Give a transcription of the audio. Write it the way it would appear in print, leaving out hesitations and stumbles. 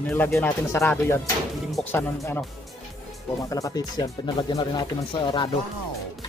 Nilagyan natin ng sarado yan. Hindi buksan ng ano. O mga kalapatids yan. Pinalagyan na rin natin ng sarado.